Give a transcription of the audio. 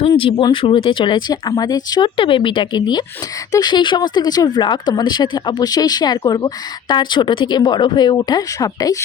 জীবন শুরু হতে চলেছে আমাদের ছোট্ট বেবিটাকে নিয়ে। তো সেই সমস্ত কিছু ভ্লগ তোমাদের সাথে অবশ্যই শেয়ার করব। তার ছোট থেকে বড় হয়ে ওঠা সবটাই।